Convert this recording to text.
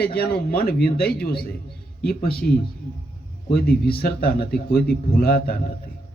જેનું મન વિંધાઈ ગયું છે એ પછી કોઈ દી વિસરતા નથી, કોઈ દી ભૂલાતા નથી.